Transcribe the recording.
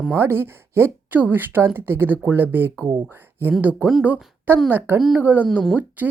ಮಾಡಿ ಹೆಚ್ಚು ವಿಶ್ರಾಂತಿ ತೆಗೆದುಕೊಳ್ಳಬೇಕು ಎಂದುಕೊಂಡು ತನ್ನ ಕಣ್ಣುಗಳನ್ನು ಮುಚ್ಚಿ.